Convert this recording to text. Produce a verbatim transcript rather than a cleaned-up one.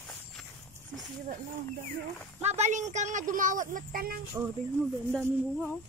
Sisira na, ang dami oh. Mabaling ka nga dumawat matanang. Oh, tingnan mo, ang dami bunga oh.